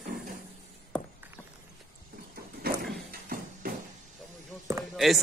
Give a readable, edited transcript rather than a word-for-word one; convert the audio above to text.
Tamo juntos aí, meu É isso.